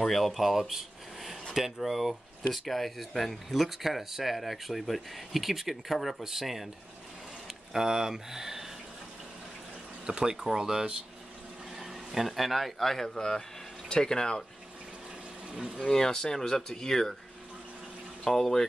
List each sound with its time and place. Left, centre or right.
0.0 s speech: centre
10.0 s speech: centre
15.5 s speech: centre
15.9 s speech: centre
18.2 s speech: centre